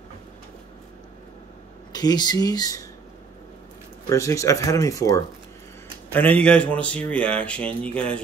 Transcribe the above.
Casey's breadsticks. I've had them before. I know you guys want to see a reaction. You guys